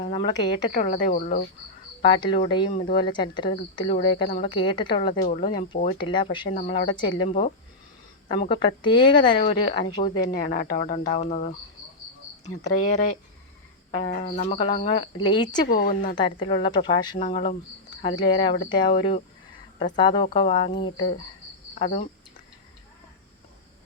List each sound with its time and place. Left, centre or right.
0.0 s speech: left
0.7 s a woman's voice: left
2.0 s speech: left
5.2 s speech: left
6.5 s a woman's voice: left
12.8 s a woman's voice: left
14.1 s speech: left
15.6 s a woman's voice: left
16.1 s speech: centre